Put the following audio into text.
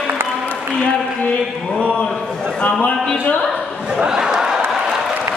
মালতী আর কে ঘোষ, আমার কি দোষ?